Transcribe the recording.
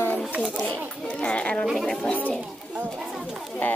1, 2, 3. I don't think we're supposed to.